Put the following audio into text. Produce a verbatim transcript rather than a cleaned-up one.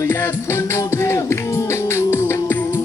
এখনো বেহুশ।